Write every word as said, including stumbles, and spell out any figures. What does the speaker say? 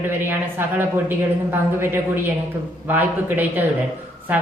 வரையான சகல போட்டிகளிலும் பங்கு பெற்றக்கூடிய எனக்கு வாய்ப்பு கிடைத்ததுடன்.